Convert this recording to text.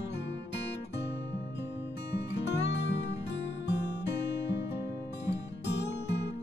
(no speech)